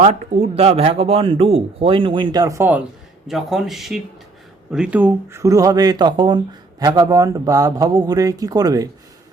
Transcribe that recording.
What would the vagabond do when winter falls? যখন শীত ঋতু শুরু হবে, তখন ভ্যাগাবন্ড বা ভবঘুরে কী করবে?